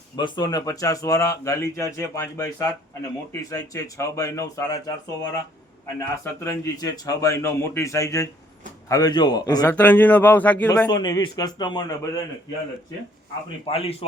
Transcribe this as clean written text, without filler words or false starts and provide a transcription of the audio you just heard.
250 વાળા ગાલીચા છે 5 બાય 7 અને મોટી સાઈઝ છે 6 બાય 9, 450 વાળા. અને આ સતરંજી છે 6 બાય 9, મોટી સાઈઝ જ. હવે જોવો. એ સતરંજીનો ભાવ, શાકીરભાઈ? 220, કસ્ટમરને બધાને ખ્યાલ જ છે. આપણી પાલિશ.